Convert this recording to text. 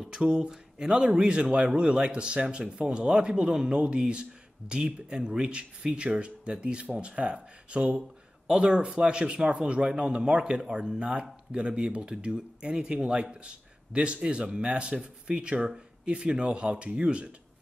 Tool. Another reason why I really like the Samsung phones, a lot of people don't know these deep and rich features that these phones have. So other flagship smartphones right now in the market are not going to be able to do anything like this. This is a massive feature if you know how to use it.